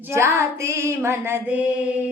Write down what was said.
జాతి మనదే.